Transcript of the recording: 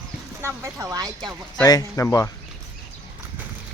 นำไปถวายเจ้าบัก ใส่นำบ่